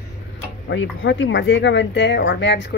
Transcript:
और ये बहुत ही मज़े का बनता है। और मैं अब इसको